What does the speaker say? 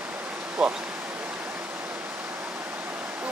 Wacht.